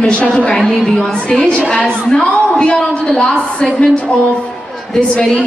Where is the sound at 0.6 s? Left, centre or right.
Centre.